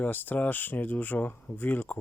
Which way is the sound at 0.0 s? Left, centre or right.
Left.